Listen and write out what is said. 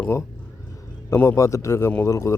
இருக்கும். நம்ம பார்த்துட்டு இருக்க முதல் குதிரை.